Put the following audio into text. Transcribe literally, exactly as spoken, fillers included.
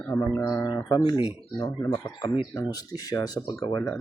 Ang mga family, no, na makakamit ng hustisya sa pagkawala.